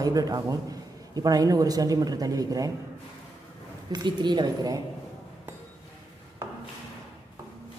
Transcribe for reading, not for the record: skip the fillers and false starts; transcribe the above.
Vibrate ஆகும். இப்போ நான் இன்னும் ஒரு சென்டிமீட்டர் தள்ளி வைக்கிறேன், 53ல் வைக்கிறேன்.